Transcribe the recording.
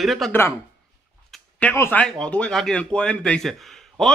Directo al grano. ¿Qué cosa es? Cuando tú ves aquí en Cuba y te dice,